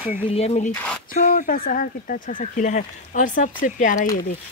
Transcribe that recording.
बिलिया मिली, छोटा सा है, कितना अच्छा सा खिला है। और सबसे प्यारा ये देखिए।